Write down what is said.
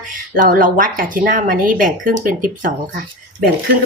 เราวัดจากที่หน้ามานี่แบ่งครึ่งเป็น12ค่ะ แบ่งครึ่ง